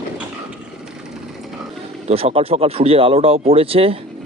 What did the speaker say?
তো সকাল সকাল সূর্যের আলোটাও পড়েছে।